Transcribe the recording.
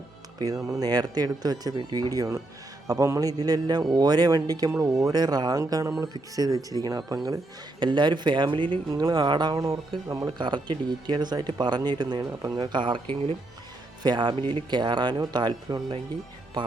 അപ്പോൾ ഇത് നമ്മൾ നേരത്തെ എടുത്ത് വെച്ച വീഡിയോ ആണ്. അപ്പോൾ നമ്മൾ ഇതിലെല്ലാം ഓരോ വണ്ടിക്ക് നമ്മൾ ഓരോ റാങ്കാണ് നമ്മൾ ഫിക്സ് ചെയ്ത് വെച്ചിരിക്കുന്നത്. അപ്പോൾ നിങ്ങൾ എല്ലാവരും ഫാമിലിയിൽ നിങ്ങൾ ആഡാവണവർക്ക് നമ്മൾ കറക്റ്റ് ഡീറ്റെയിൽസ് ആയിട്ട് പറഞ്ഞു തരുന്നതാണ്. അപ്പോൾ നിങ്ങൾക്ക് ആർക്കെങ്കിലും ഫാമിലിയിൽ കയറാനോ താല്പര്യം ഉണ്ടെങ്കിൽ.